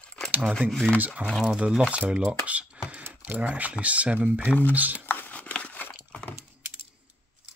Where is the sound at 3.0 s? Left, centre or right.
Right.